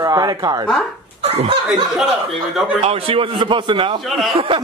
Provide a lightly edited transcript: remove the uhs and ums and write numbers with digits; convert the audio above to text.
Credit card. Huh? Hey, shut up, David. Don't bring. Oh, she wasn't supposed to know? Shut up.